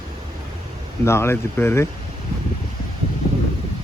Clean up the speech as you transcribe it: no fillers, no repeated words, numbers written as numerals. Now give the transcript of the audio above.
இந்த ஆலயத்து பேர்.